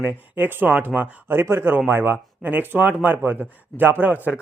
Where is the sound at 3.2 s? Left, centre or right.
Right.